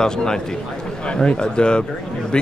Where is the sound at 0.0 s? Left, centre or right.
Centre.